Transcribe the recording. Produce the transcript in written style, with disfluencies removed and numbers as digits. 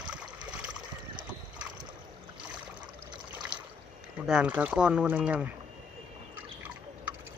Một đàn cá con luôn anh em này.